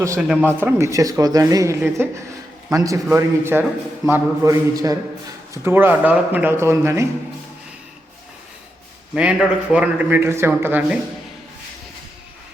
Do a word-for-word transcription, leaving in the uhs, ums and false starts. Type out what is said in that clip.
చూస్తుంటే మాత్రం మిస్ చేసుకోవద్దండి. ఇల్లు అయితే మంచి ఫ్లోరింగ్ ఇచ్చారు, మార్బుల్ ఫ్లోరింగ్ ఇచ్చారు. చుట్టూ కూడా డెవలప్మెంట్ అవుతుందని. మెయిన్ రోడ్డుకి ఫోర్ హండ్రెడ్ మీటర్సే ఉంటుందండి.